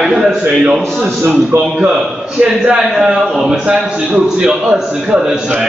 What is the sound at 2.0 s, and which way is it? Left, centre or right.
A man's voice, centre.